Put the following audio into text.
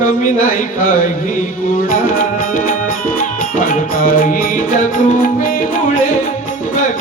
कमी नाही काही कुणा, खडकाईच्या कृपेमुळे.